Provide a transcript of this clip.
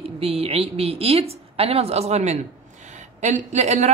بي eat animals أصغر منه.